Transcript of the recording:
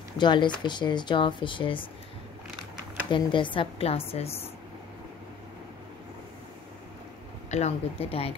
Jawless fishes, jaw fishes, then their subclasses along with the diagram.